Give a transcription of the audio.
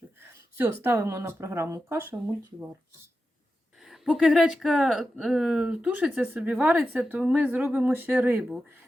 Все, ставимо на програму каша в мультиварку. Поки гречка тушиться собі, вариться, то ми зробимо ще рибу.